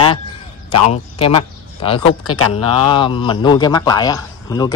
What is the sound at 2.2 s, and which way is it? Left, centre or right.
Speech, left.